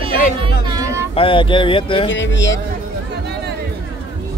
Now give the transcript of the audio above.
Ay, aquí hay billete. Aquí hay billete.